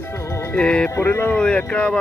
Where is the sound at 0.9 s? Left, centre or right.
Left.